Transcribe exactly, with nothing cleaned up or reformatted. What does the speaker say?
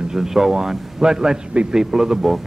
And so on. Let, let's be people of the book.